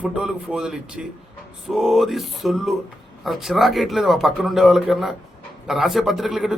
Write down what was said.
ఫోటోలకు ఫోజులు ఇచ్చి సోది సొల్లు, అది చిరాకేయట్లేదు ఆ పక్కన ఉండే వాళ్ళకన్నా. రాసే పత్రికలు.